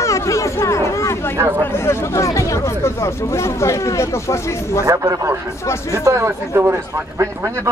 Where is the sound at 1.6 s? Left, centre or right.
Left.